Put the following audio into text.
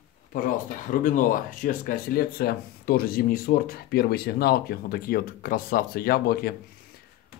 Пожалуйста, Рубинова, чешская селекция, тоже зимний сорт, первые сигналки, вот такие вот красавцы яблоки.